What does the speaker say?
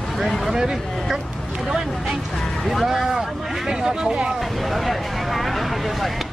Come, Mary, come. I don't want, thanks. Eat lah.